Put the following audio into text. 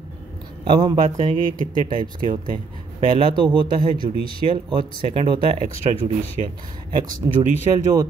अब हम बात करेंगे ये कितने टाइप्स के होते हैं। पहला तो होता है जुडिशियल और सेकंड होता है extra judicial. Judicial जो होता